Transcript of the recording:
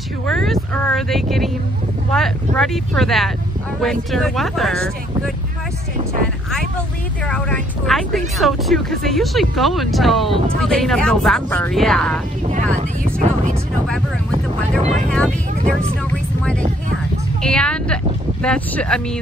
Tours, or are they getting what ready for that winter weather? Good question, Jen. I believe they're out on tours. I think so too, because they usually go until beginning of November. Yeah. Yeah, they usually go into November, and with the weather we're having, there's no reason why they can't. And that's, I mean,